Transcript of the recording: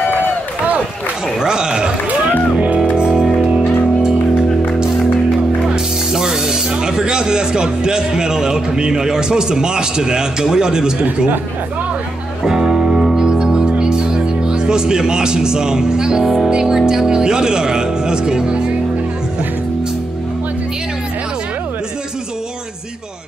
All right. I forgot that that's called Death Metal El Camino. Y'all are supposed to mosh to that, but what y'all did was pretty cool. It's supposed to be a moshing song. They were definitely. Y'all did all right. That was cool. This next one's a Warren Zevon.